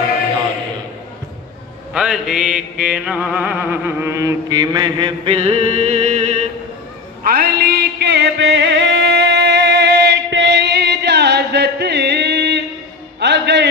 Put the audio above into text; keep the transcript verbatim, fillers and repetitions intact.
अली के नाम की महफिल, अली के बेटे इजाजत अगर।